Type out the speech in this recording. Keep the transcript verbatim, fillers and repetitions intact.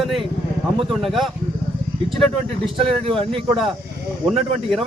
అమ్ముతుండగా ఇచ్చినటువంటి డిస్టిలరీ అన్నీ కూడా ఉన్నటువంటి ఇరవై.